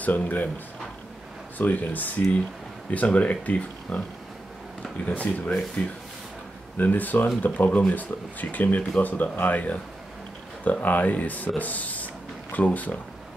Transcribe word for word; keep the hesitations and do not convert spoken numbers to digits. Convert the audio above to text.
Seven grams. So you can see this one very active. Huh? You can see it's very active. Then this one, the problem is she came here because of the eye. Uh. The eye is uh, close. Uh.